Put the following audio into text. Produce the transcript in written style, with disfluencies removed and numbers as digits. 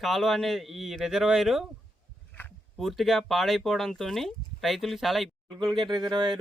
కాలువ అనే ఈ రిజర్వాయరు పూర్తిగా పాడైపోవడంతో రైతులు చాలా గేట్ రిజర్వాయర్.